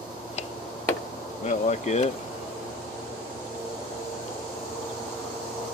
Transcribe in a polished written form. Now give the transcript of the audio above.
About like it.